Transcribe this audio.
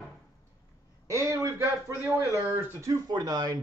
And we've got for the Oilers to 249,